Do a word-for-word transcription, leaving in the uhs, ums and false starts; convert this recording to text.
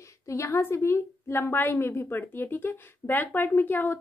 तो यहाँ से भी लंबाई में भी पड़ती है, ठीक है। बैक पार्ट में क्या होता